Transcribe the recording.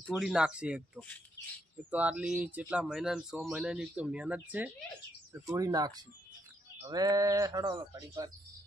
તોડી નાખશે. એક તો આટલી જેટલા મહિના, 100 મહિનાની એક તો મહેનત છે, તો તોડી નાખશે. હવે હેડો, હવે ઘડીક વાર.